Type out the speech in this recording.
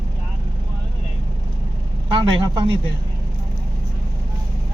ฟังใดครับฟังนี่เด้อ